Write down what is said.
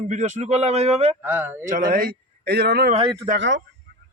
Video শুরু করলাম এইভাবে। হ্যাঁ। চলো, এই যে রনয় ভাই, একটু দেখাও।